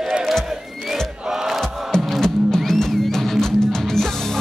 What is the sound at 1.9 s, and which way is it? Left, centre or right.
Music, centre.